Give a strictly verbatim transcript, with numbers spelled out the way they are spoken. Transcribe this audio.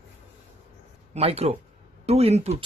Micro, two inputs.